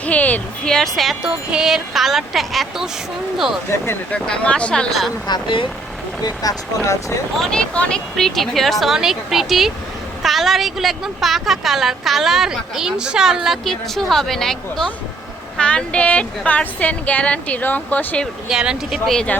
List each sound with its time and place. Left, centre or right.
0.0 s a sound: centre
0.7 s a woman's voice: centre
1.5 s a woman's voice: centre
4.1 s speech: centre
5.3 s speech: left
7.3 s a woman's voice: centre
18.4 s speech: centre